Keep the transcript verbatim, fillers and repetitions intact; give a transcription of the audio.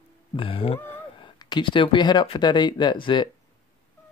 Keep still, put your head up for Daddy. That's it.